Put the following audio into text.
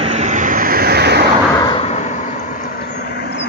(no speech)